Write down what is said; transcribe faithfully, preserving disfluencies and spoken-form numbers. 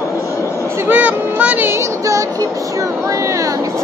See, we have money, the dog keeps you around.